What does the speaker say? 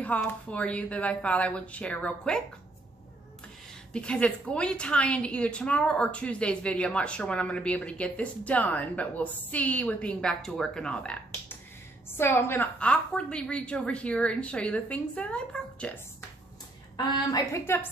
Haul for you that I thought I would share real quick because it's going to tie into either tomorrow or Tuesday's video. I'm not sure when I'm going to be able to get this done, but we'll see with being back to work and all that. So I'm going to awkwardly reach over here and show you the things that I purchased. I picked up